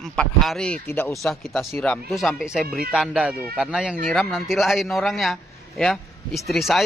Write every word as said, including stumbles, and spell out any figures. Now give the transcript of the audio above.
Empat hari tidak usah kita siram. Tuh sampai saya beri tanda tuh, karena yang nyiram nanti lain orangnya ya, istri saya.